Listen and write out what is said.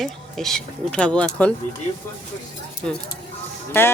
উঠাবো এখন। হুম। হ্যাঁ।